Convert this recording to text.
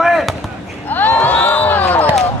Oh!